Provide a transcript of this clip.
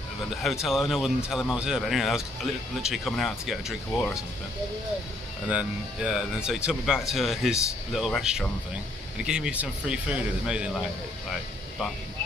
The hotel owner wouldn't tell him I was here, but anyway, I was literally coming out to get a drink of water or something. And then, yeah, and then so he took me back to his little restaurant thing, and he gave me some free food. It was amazing, like.